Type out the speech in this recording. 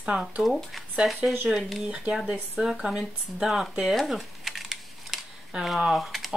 Tantôt, ça fait joli. Regardez ça comme une petite dentelle. Alors,